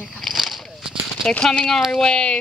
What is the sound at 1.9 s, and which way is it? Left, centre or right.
Speech, left.